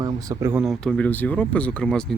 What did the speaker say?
Займаємося пригоном автомобілів з Європи, зокрема з.